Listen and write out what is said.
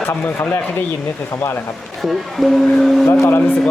คำเมืองคำแรกที่ได้ยินนี่คือคำว่าอะไรครับ แล้วตอนนั้นรู้สึกว่า